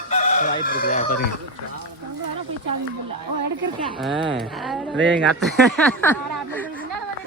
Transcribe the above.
ஆயிட்டு இருக்குதா பாருங்க. ஆ, அதே எங்கள் அத்தை.